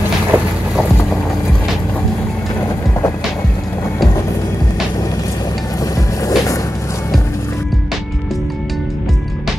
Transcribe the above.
(no speech)